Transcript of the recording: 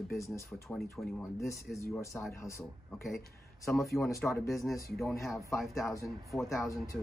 Business for 2021. This is your side hustle, okay? Some of you want to start a business, you don't have 5,000, 4,000 to